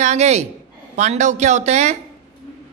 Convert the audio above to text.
आ गए। पांडव क्या होते हैं?